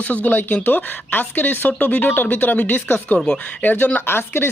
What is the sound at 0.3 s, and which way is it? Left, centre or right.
Speech, left.